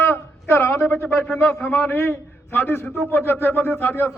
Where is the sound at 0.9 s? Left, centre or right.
Centre.